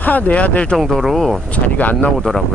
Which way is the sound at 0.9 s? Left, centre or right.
Centre.